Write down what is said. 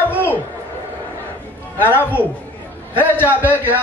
Arabu he njamba ĩngĩ.